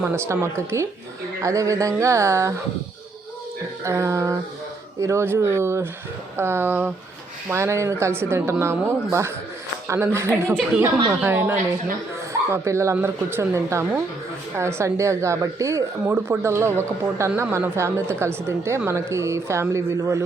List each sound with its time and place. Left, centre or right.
0.3 s speech: right
3.8 s speech: right
7.5 s speech: right
12.3 s speech: right
16.0 s speech: right
16.4 s speech: right